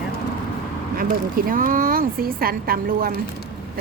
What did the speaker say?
มาเบิ่งพี่น้อง สีสันตำรวม